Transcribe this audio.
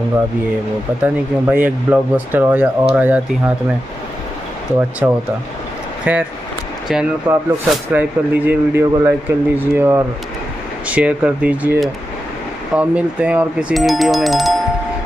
अभी ये वो पता नहीं क्यों भाई, एक ब्लॉकबस्टर और आ जाती हाथ में तो अच्छा होता। खैर चैनल को आप लोग सब्सक्राइब कर लीजिए, वीडियो को लाइक कर लीजिए और शेयर कर दीजिए, और मिलते हैं और किसी वीडियो में।